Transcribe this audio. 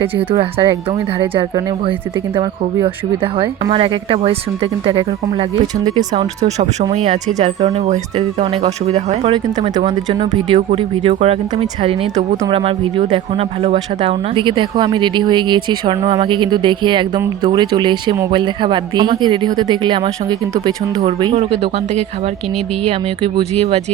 যেহেতু রাস্তার একদমই ধারে, যার কারণে ভয়েস দিতে কিন্তু আমার খুবই অসুবিধা হয়। আমার এক একটা ভয়েস শুনতে কিন্তু এক এক রকম লাগে। পেছন দিকে সাউন্ড তো সবসময়ই আছে, যার কারণে ভয়েস দিতে অনেক অসুবিধা হয়। পরে কিন্তু আমি তোমাদের জন্য ভিডিও করি, ভিডিও করা কিন্তু আমি ছাড়িনি, তবু তোমরা আমার ভিডিও দেখো না, ভালোবাসা দাও না। এদিকে দেখো আমি রেডি হয়ে গিয়েছি। স্বর্ণ আমাকে কিন্তু দেখে একদম দৌড়ে চলে এসে মোবাইল দেখা বাদ দিয়ে আমাকে রেডি হতে দেখলে আমার সঙ্গে কিন্তু পেছন ধরবেই। ওকে দোকান থেকে খাবার কিনে দিয়ে আমি ওকে বুঝিয়ে বাজিয়ে।